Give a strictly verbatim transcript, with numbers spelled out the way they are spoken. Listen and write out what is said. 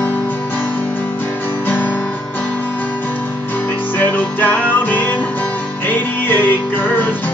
They settled down in eighty acres.